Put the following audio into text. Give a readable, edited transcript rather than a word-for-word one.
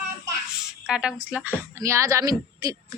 काटा घुसला. आणि आज आम्ही.